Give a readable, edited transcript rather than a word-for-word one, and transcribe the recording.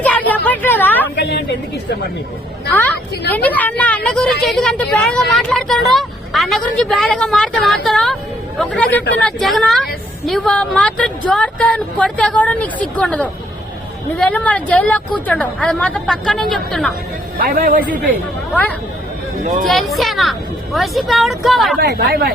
చెప్పట్లేదా? పవన్ కళ్యాణ్ అంటే ఎందుకు ఇష్టం మరి మీకు? ఆ? ఎందుకు అన్న గురించి ఎందుకు అంత బేడగా మాట్లాడుతుండ్రు? అన్న గురించి బేడగా మాడితే మాత్రం ఒకటే చెప్తున్నా, జగన్, నువ్వు మాత్రం జోరుతో కొడితే కూడా నీకు సిగ్గుండదు. నువ్వు వెళ్ళి మన జైల్లో కూర్చుండవు. అది మాత్రం పక్క నేను చెప్తున్నా. Bye bye YCP. Janasena, YCP ఆవిడకి కావాలి. Bye bye bye.